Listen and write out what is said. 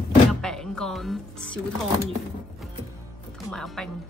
有餅乾、小湯圓，同埋有冰。